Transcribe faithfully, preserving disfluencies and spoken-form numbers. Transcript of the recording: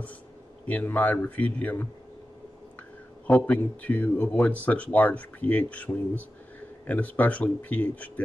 in my refugium, hoping to avoid such large pH swings and especially pH